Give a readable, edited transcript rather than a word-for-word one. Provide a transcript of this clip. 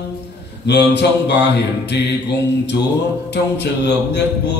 Ngưỡng sống và hiển trị cùng Chúa trong sự hợp nhất.